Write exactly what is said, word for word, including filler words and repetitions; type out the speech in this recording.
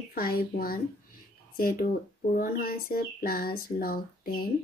five one, যিহেতু পূৰণ হৈ আছে, plus log ten.